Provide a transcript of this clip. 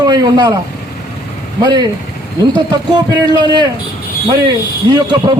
అయి ఉండాలా. మరి ఇంత తక్కువ పీరియడ్లోనే మరి ఈ యొక్క ప్రభుత్వం.